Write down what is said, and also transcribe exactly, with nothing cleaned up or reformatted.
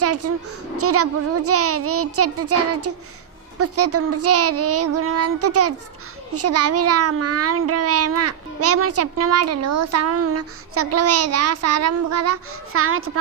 Church చీడపురుగు చేరి చెట్టు చెరచు పుస్తతుండు చేరి గుణవంతు చర్చ విశదాభిరామ విండ్రవేమ. వేమ చెప్పిన మాటలు సమమును సకల వేద సారంబు కదా సామెత.